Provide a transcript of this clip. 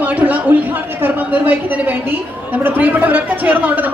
ആയിട്ടുള്ള ഉദ്ഘാടന കർമ്മം നിർവഹിക്കുന്നതിന് വേണ്ടി നമ്മുടെ പ്രിയപ്പെട്ടവരൊക്കെ ചേർന്നുകൊണ്ട്.